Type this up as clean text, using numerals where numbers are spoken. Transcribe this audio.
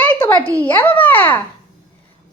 এই তো বাটি, এ বাবা।